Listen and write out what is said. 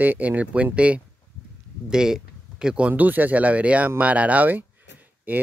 En el puente que conduce hacia la vereda Mararabe.